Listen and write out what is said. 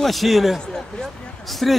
Пригласили.